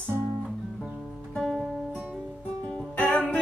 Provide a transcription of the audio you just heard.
And